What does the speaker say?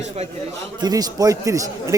30-35। এটা।